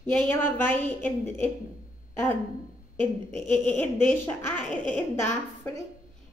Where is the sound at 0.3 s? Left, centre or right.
Centre.